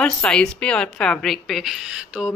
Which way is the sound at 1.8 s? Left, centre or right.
Centre.